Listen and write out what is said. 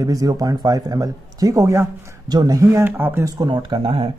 भी 0.5 ml। ठीक हो गया, जो नहीं है आपने उसको नोट करना है।